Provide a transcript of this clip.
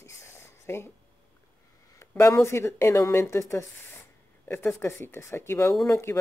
¿Sí? Vamos a ir en aumento estas casitas. Aquí va uno, aquí va.